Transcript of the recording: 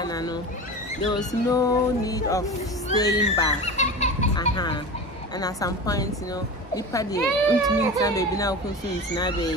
No, there was no need of staying back. And at some point, nipa deɛ ntumi ntena baabi na wokɔ nso ntena baabi.